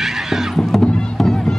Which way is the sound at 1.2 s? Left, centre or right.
Centre.